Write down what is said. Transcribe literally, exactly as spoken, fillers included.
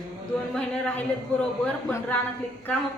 दोन महिने राहिलेत बरोबर, पण रानातली कामं.